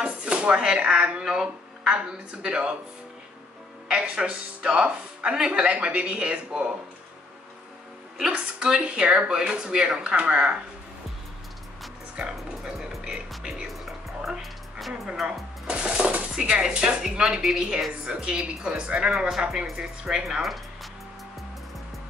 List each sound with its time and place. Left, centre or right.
0.0 s speech: centre
4.0 s speech: centre
8.3 s speech: centre
12.2 s speech: centre
13.8 s music: centre
15.7 s speech: centre